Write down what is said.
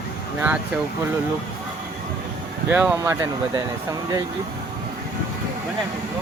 ને આ છે ઉપરલું લુક બેહવા માટેનું, બધાને સમજાઈ ગયું.